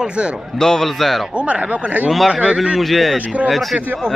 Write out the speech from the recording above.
Zéro. Double zéro. ومرحبا وكنحيي ومرحبا بالمجاهدين. هادشي.